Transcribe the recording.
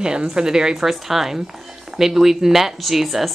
him for the very first time. Maybe we've met Jesus.